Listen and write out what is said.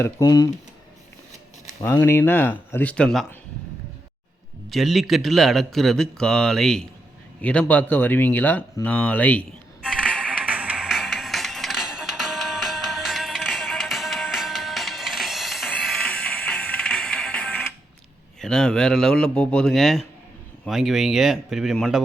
இருக்கும். வாங்கினீங்கன்னா அதிர்ஷ்டம்தான். ஜல்லிக்கட்டில் அடக்கிறது காளை. இடம் பார்க்க வருவீங்களா நாளை? இடம் வேறு லெவலில் போக போகுதுங்க. வாங்கி வைங்க. பெரிய பெரிய மண்டபம்.